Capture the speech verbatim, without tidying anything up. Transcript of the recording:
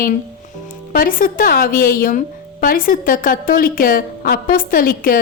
பரிசுத்த ஆவியையும் பரிசுத்த கத்தோலிக்க அப்போஸ்தலிக்க.